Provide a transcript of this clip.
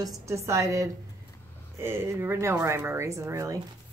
Just decided, no rhyme or reason really.